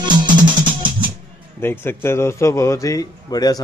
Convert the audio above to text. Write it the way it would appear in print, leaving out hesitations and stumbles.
देख सकते हैं दोस्तों, बहुत ही बढ़िया।